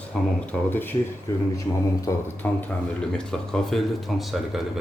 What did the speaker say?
Hamam otağıdır ki, göründüyü kimi hamam otağıdır. Tam təmirli, metlaq kafelli, tam səliqəli.